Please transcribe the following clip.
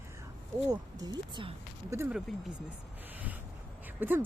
О, дивіться, будемо робити бізнес. Будемо.